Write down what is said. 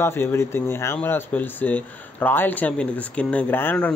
Of everything, hammer of spells, royal சாம்பியனுக்கு skin, grand.